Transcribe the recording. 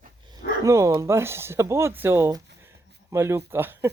Ну, он, бачиш, або цього малюка.